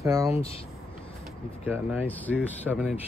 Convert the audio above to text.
Helms. You've got nice Dzus 7-inch